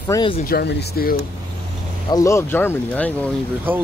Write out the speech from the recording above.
Friends in Germany still. I love Germany. I ain't gonna even hold.